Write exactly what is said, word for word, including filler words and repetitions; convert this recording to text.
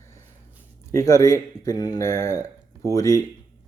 ഈ കറി പിന്നെ പൂരി.